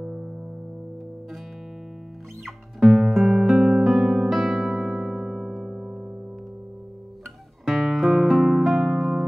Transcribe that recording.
(no speech)